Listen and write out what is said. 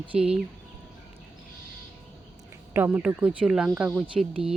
কুচি, টমেটো কুচি, লঙ্কা কুচি দিয়ে।